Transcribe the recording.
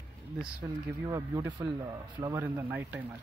This will give you a beautiful flower in the night time.